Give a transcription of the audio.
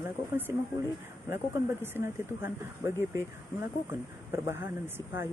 Ngelakoken si mehuli, ngelakoken bagi si ngena ate Tuhan, bage pe ngelakoken perbahanen si payo.